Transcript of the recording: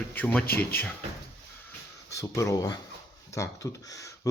Чумачеча. Суперова. Так, тут.